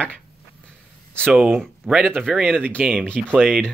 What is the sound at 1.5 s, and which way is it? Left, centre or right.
Speech, right.